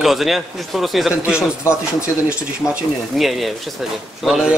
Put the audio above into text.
Drodze, nie? Już po prostu nie Ten zakupujemy. 1002, 1001 jeszcze gdzieś macie? Nie. Nie, nie, już jest nie. No ale